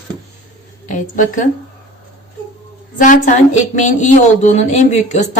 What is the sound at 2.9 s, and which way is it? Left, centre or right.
A woman's voice, left.